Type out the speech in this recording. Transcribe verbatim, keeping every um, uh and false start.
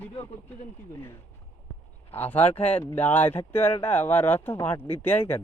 আষাঢ় খায় দাঁড়ায় থাকতে পারে না, আবার অত ভাট নিতে হয় কেন?